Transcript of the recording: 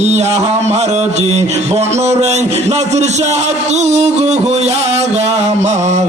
আমার জীবন রে নাসির শাহ তু হুয়া।